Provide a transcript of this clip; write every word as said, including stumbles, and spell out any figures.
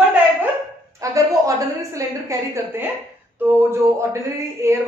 Driver अगर वो ordinary cylinder carry करते हैं तो जो ऑर्डिनरी एयर।